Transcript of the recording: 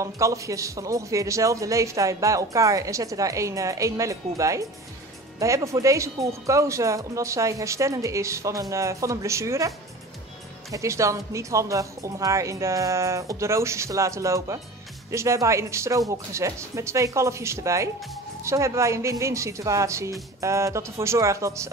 Kalfjes van ongeveer dezelfde leeftijd bij elkaar en zetten daar één melkkoe bij. Wij hebben voor deze koe gekozen omdat zij herstellende is van een blessure. Het is dan niet handig om haar op de roosters te laten lopen. Dus we hebben haar in het strohok gezet met twee kalfjes erbij. Zo hebben wij een win-win situatie dat ervoor zorgt dat